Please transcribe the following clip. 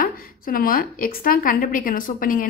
So நம்ம X தான் கண்டுபிடிக்கணும். ஸோ இப்போ நீங்கள்